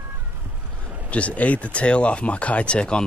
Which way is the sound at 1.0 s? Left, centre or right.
Left.